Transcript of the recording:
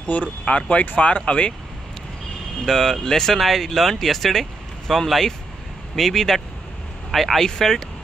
Are quite far away. The lesson I learnt yesterday from life, maybe that I felt.